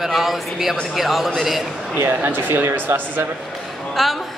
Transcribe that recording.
It all is to be able to get all of it in. Yeah, and you feel you're as fast as ever?